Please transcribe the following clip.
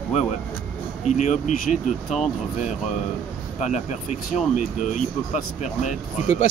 Ouais. Il est obligé de tendre vers, pas la perfection, mais il peut pas se permettre. Il peut pas.